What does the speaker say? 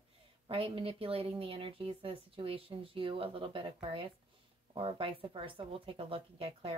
Right? Manipulating the energies, the situations, you a little bit, Aquarius, or vice versa. We'll take a look and get clarity.